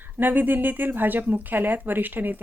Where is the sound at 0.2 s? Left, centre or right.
Right.